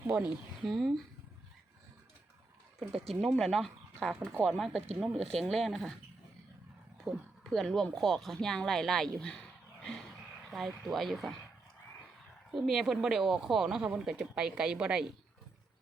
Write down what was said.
บ่นี่หืม เพิ่นก็กินนมแหละเนาะค่ะเพิ่นคลอดมาก็กินนมก็แข็งแรงนะคะ เพื่อนร่วมคอกค่ะย่างไล่ๆอยู่ ไล่ตัวอยู่ค่ะ คือเมียเพิ่นบ่ได้ออกคอกเนาะค่ะเพิ่นก็จะไปไกลบ่ได้